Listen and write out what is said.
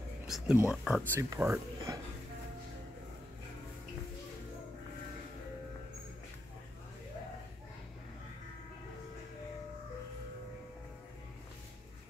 It's the more artsy part.